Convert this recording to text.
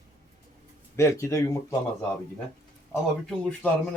Belki de yumurtlamaz abi yine. Ama bütün kuşlarımın